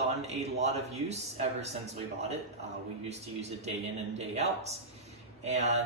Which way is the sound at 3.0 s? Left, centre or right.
Right.